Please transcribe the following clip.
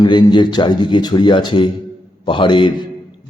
রেঞ্জের চারিদিকে ছড়িয়ে আছে পাহাড়ের।